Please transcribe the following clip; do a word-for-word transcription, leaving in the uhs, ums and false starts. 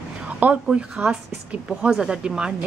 और कोई ख़ास इसकी बहुत ज़्यादा डिमांड नहीं।